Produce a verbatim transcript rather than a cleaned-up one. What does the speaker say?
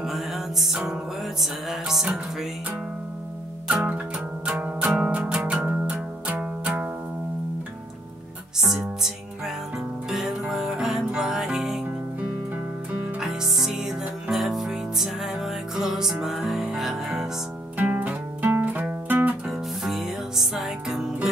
My unsung words that I've set free. Sitting round the bed where I'm lying, I see them every time I close my eyes. It feels like I'm